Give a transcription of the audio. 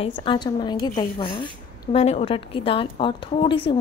आज हम बनाएंगे दही बड़ा। तो मैंने उड़द की दाल और थोड़ी सी।